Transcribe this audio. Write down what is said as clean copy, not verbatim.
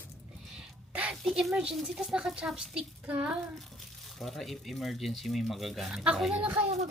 Daddy, emergency, tas naka-chopstick ka. Para if emergency may magagamit tayo. Ako na lang kaya.